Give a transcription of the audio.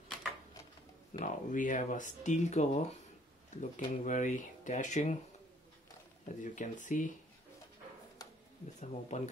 Now we have a steel cover looking very dashing, as you can see. इसे हम open.